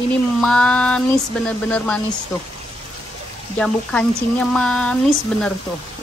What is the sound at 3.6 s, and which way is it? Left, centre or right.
Speech, centre.